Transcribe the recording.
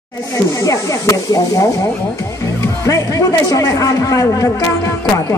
事业兴旺哦。来，舞台上来安排我们的钢管。